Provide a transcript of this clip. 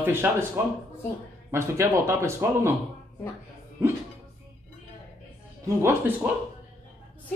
Fechada a escola? Sim. Mas tu quer voltar pra escola ou não? Não. Hum? Tu não gosta da escola? Sim.